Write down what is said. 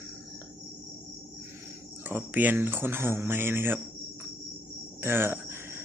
ขอเปลี่ยนคนห้องใหม่นะครับ ถ้า